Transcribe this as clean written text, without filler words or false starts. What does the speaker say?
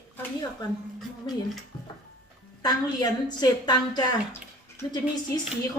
เอานี้ออกก่อนมองไม่เห็น ตังเหรียญเศษตังจ้ามันจะมีสีสีของ